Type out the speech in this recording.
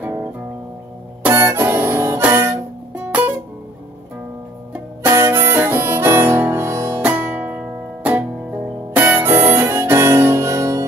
(no speech)